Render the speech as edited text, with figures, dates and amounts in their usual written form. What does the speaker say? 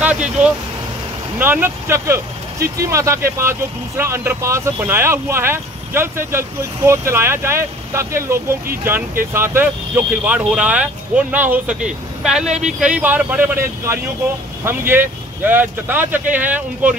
ये जो नानक चक चीची माता के पास जो दूसरा अंडरपास बनाया हुआ है, जल्द से जल्द इसको चलाया जाए ताकि लोगों की जान के साथ जो खिलवाड़ हो रहा है वो ना हो सके। पहले भी कई बार बड़े बड़े अधिकारियों को हम ये जता चुके हैं, उनको।